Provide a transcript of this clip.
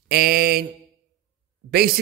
And basically,